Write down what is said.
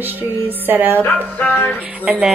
Industries setup, and then.